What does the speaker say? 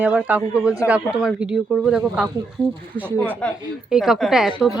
আবার কাকুকে বলছি, কাকু তোমার ভিডিও করবো। দেখো কাকু খুব খুশি হয়েছে। এই কাকুটা এত।